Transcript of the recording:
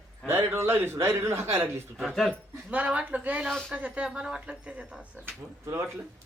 Direct लागलीस, direct हाकायला लागलीस तू. हा, चल. मला वाटलं घ्यायला होत कशा त्या, मला वाटलं त्याच्यात असं. हं? तुला वाटलं?